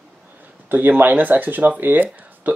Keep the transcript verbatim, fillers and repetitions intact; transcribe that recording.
तो ये minus acceleration of ए है। तो।